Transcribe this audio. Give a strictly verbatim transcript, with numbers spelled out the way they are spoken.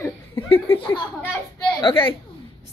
Guys, spin. Okay.